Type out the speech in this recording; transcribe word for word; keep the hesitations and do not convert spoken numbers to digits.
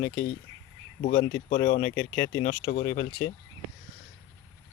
অনেকেই ভোগান্তির পরে অনেকের খ্যাতি নষ্ট করে ফেলছে।